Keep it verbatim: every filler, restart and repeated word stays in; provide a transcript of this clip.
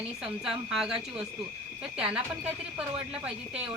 आणि समजा महागाची वस्तू, तर त्यांना पण काहीतरी परवडलं पाहिजे ते.